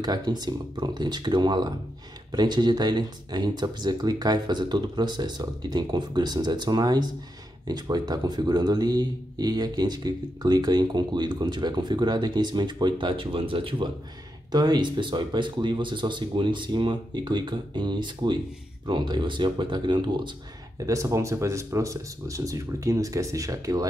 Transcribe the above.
Clicar aqui em cima. Pronto, a gente criou um alarme. Para a gente editar ele, a gente só precisa clicar e fazer todo o processo. Ó. Aqui tem configurações adicionais, a gente pode estar configurando ali, e aqui a gente clica em concluído quando tiver configurado, e aqui em cima a gente pode estar ativando e desativando. Então é isso, pessoal. E para excluir, você só segura em cima e clica em excluir. Pronto, aí você já pode estar criando outros. É dessa forma que você faz esse processo. Você assiste por aqui, não esquece de deixar aquele like.